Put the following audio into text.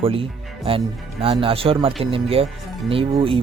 And ನಾನು assure ಮಾಡ್ತೀನಿ ನಿಮಗೆ, ನೀವು ಈ.